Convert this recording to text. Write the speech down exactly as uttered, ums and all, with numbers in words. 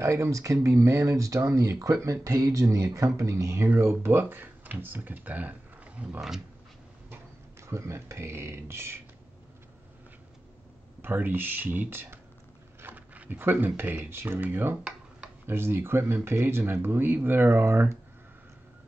Items can be managed on the equipment page in the accompanying hero book. Let's look at that. Hold on. Equipment page. Party sheet. Equipment page. Here we go. There's the equipment page, and I believe there are